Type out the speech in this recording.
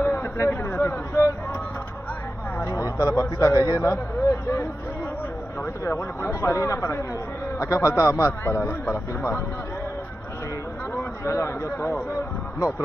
Este plan que tiene la Ahí está la papita rellena. No, esto que le ponen un poco de harina para que... Acá faltaba más para filmar. Sí, ya lo vendió todo. No, pero